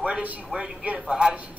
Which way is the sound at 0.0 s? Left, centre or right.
Right.